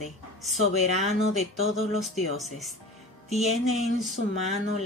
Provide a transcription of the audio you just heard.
Soberano de todos los dioses, tiene en su mano.